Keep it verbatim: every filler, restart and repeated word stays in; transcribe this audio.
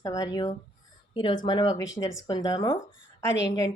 How are you? ఈరోజు మనం ఒక విషయం తెలుసుకుందాము. అదేంటంటే.